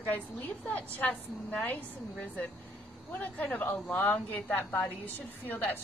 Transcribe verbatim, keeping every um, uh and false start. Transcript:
Guys, leave that chest nice and risen. You wanna kind of elongate that body. You should feel that.